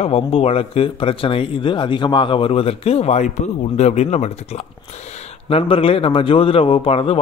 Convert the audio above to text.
வம்பு வழக்கு பிரச்சனை இது அதிகமாக வருவதற்கு வாய்ப்பு உண்டு அப்படின்னு நம்ம எடுத்துக்கலாம். நண்பர்களே, நம்ம ஜோதிட வகுப்பானது.